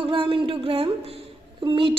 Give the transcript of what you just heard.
Kilogram into gram, meter.